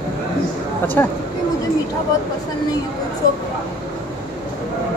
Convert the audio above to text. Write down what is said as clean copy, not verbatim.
अच्छा। क्योंकि मुझे मीठा बहुत पसंद नहीं है तो it's okay.